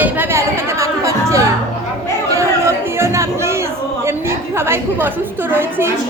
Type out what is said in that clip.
এইভাবে অ্যালোপ্যাথে মাখি খাচ্ছে, কেউ লোক দিও না প্লিজ। এমনি সবাই খুব অসুস্থ রয়েছি।